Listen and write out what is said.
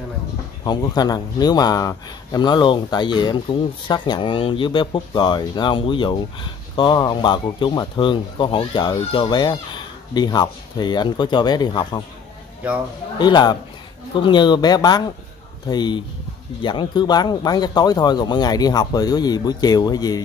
Không có khả năng. Nếu mà em nói luôn, tại vì em cũng xác nhận với bé Phúc rồi, nó không, ví dụ có ông bà cô chú mà thương, có hỗ trợ cho bé đi học thì anh có cho bé đi học không? Cho. Ý là cũng như bé bán thì vẫn cứ bán giấc tối thôi, còn ban ngày đi học rồi có gì buổi chiều hay gì.